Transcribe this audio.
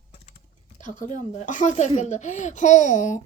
Takılıyorum böyle. Aha takıldı. Ho.